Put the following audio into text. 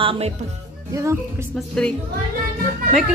May Christmas tree. May